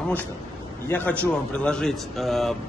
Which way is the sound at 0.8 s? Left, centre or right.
Centre.